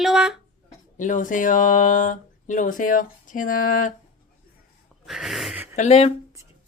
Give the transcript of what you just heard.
일로 와. 일로 오세요. 일로 오세요. 채나. 딸램.